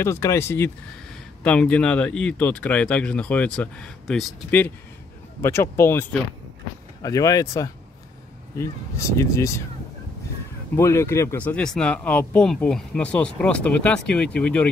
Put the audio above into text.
Этот край сидит там, где надо, и тот край также находится. То есть теперь бачок полностью одевается и сидит здесь более крепко. Соответственно, помпу, насос просто вытаскиваете, выдергиваете.